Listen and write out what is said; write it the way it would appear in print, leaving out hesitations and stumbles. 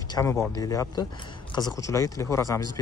Kami bor deyilyapti. Qiziquvchilarga telefon raqamingizni.